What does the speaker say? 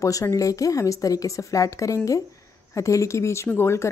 Portion लेके हम इस तरीके से फ्लैट करेंगे। हथेली के बीच में गोल कर।